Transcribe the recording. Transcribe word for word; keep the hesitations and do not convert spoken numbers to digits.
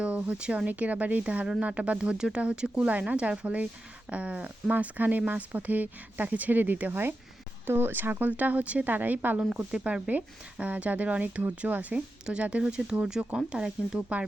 তো হচ্ছে অনেকের আবার এই ধারণাটা বা ধৈর্যটা হচ্ছে কুলায় না, যার ফলে মাঝখানে মাঝপথে তাকে ছেড়ে দিতে হয়। তো ছাগলটা হচ্ছে তারাই পালন করতে পারবে যাদের অনেক ধৈর্য আছে। তো যাদের হচ্ছে ধৈর্য কম তারা কিন্তু পারবে।